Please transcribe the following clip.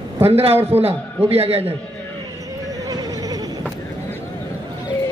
15 और 16 वो भी आगे आ जाए।